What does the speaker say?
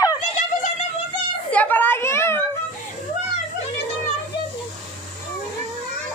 Siapa lagi?